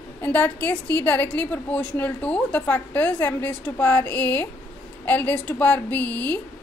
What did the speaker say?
In that case, T directly proportional to the factors m raised to power A, L raised to power B,